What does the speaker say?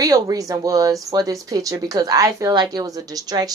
Real reason was for this picture, because I feel like it was a distraction.